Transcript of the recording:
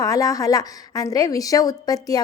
ಹಾಲಾಹಲ ಅಂದರೆ ವಿಷ ಉತ್ಪತ್ತಿ.